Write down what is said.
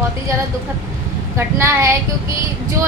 बहुत ही ज़्यादा दुखद घटना है, क्योंकि जो